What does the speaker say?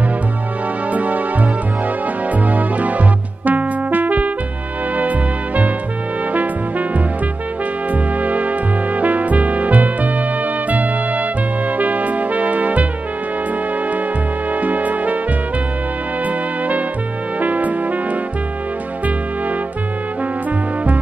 (no speech)